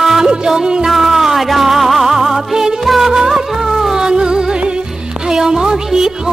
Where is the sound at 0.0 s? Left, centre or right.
Centre.